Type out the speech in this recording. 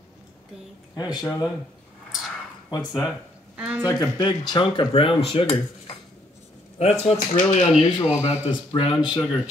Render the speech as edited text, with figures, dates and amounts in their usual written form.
Big. Yeah, show them. What's that? It's like a big chunk of brown sugar. That's what's really unusual about this brown sugar.